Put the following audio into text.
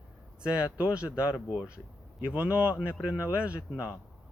Це теж дар Божий. І воно не приналежить нам.